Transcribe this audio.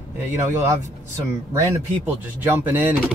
You know, you'll have some random people just jumping in and